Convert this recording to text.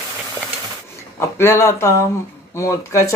आपल्याला आता मोदकाच्या.